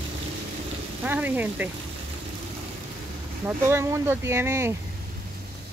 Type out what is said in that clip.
Ah, mi gente, no todo el mundo tiene.